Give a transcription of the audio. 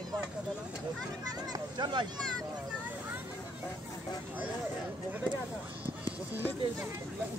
चल भाई। वो पता क्या था, वो तूने तेज।